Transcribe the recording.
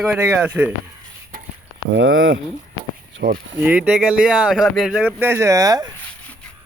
কয় টাকা আছে? হ্যাঁ, সর। এই টাকা লিয়া শালা ব্যবসা করতে আছে, হ্যাঁ?